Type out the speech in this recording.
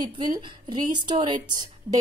It will restore its